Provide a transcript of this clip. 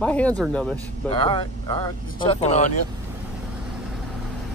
My hands are numbish, but all right, just checking on you.